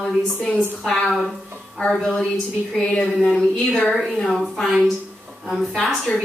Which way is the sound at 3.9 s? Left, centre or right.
Centre.